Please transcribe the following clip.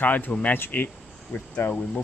Try to match it with the remove.